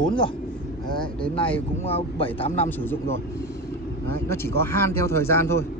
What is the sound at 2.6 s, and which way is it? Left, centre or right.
Speech, centre.